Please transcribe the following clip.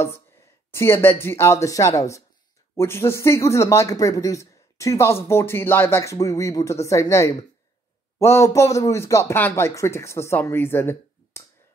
TMNT Out of the Shadows, which was a sequel to the Michael Bay produced 2014 live-action movie reboot of the same name. Well, both of the movies got panned by critics for some reason.